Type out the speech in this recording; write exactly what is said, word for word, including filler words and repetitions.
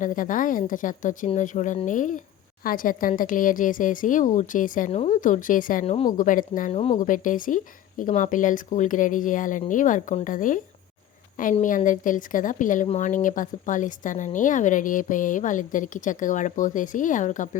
కదా, ఎంత చెత్త వచ్చిందో చూడండి. ఆ చెత్త అంతా క్లియర్ చేసేసి ఊడ్చేసాను, తుడిచేసాను, ముగ్గు పెడుతున్నాను. ముగ్గు పెట్టేసి ఇక మా పిల్లలు స్కూల్కి రెడీ చేయాలండి, వర్క్ ఉంటుంది. అండ్ మీ అందరికీ తెలుసు కదా, పిల్లలకి మార్నింగే పసుపు పాలు ఇస్తానని, అవి రెడీ అయిపోయాయి. వాళ్ళిద్దరికీ చక్కగా వడపోసేసి ఎవరి కప్పులు.